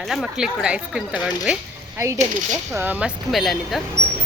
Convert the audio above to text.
ಅಲ್ಲ, ಮಕ್ಳಿಗೆ ಕೂಡ ಐಸ್ ಕ್ರೀಮ್ ತಗೊಂಡ್ವಿ. ಐಡಿಯಲ್ ಇದೆ, ಮಸ್ಕ್ ಮೆಲನ್ ಇದು.